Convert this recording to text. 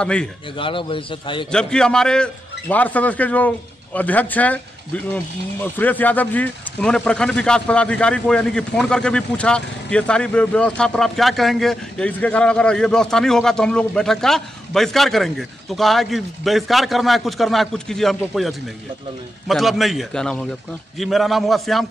नहीं है। 11 बजे से था, जबकि हमारे वार्ड सदस्य के जो अध्यक्ष हैं सुरेश यादव जी, उन्होंने प्रखंड विकास पदाधिकारी को यानी कि फोन करके भी पूछा कि ये सारी व्यवस्था पर आप क्या कहेंगे, या इसके कारण अगर ये व्यवस्था नहीं होगा तो हम लोग बैठक का बहिष्कार करेंगे। तो कहा है कि बहिष्कार करना है, कुछ करना है, कुछ कीजिए, हमको कोई अथी नहीं है, मतलब नहीं है। क्या नाम हो गया आपका? जी, मेरा नाम हुआ श्याम।